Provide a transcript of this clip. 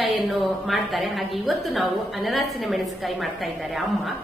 ಮಾಡ್ತಾರೆ. ಹಾಗೆ ಇವತ್ತು ನಾವು ಅನನಾಸಿನ ಮೆಣಸಿನಕಾಯಿ ಮಾಡ್ತಾ ಇದ್ದಾರೆ ಅಮ್ಮ.